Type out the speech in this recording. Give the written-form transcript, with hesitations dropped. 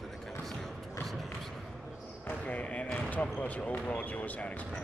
I can say of towards games. Okay, and talk about your overall Georgetown experience.